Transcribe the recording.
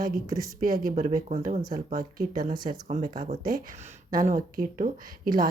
ಕ್ರಿಸ್ಪಿಯಾಗಿ ಬರಬೇಕು ಅಂದರೆ ಒಂದು ಸ್ವಲ್ಪ ಅಕ್ಕಿ ಹಿಟ್ಟನ್ನು ಸೇರಿಸ್ಕೊಬೇಕಾಗುತ್ತೆ. ನಾನು ಅಕ್ಕಿ ಹಿಟ್ಟು ಇಲ್ಲ.